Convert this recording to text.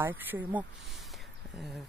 А якщо йому